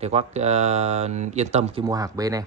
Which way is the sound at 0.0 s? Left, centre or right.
Centre.